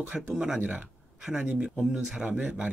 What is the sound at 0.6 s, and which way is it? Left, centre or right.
Speech, right.